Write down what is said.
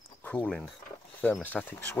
Cooling thermostatic switch.